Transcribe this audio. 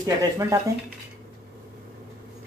इसके अटैचमेंट आते हैं।